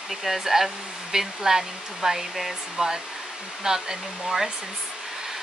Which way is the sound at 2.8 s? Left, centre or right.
Right.